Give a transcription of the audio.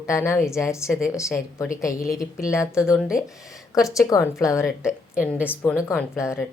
കൂട്ടാനാണ് വിചാരിച്ചത്. പക്ഷേ അരിപ്പൊടി കയ്യിലിരിപ്പില്ലാത്തതുകൊണ്ട് കുറച്ച് കോൺഫ്ലവർ ഇട്ട്, 2 സ്പൂണ് കോൺഫ്ലവർ ഇട്ട്.